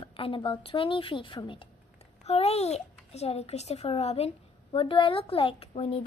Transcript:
and about 20 feet from it. "Hooray!" shouted Christopher Robin. "What do I look like?" Winnie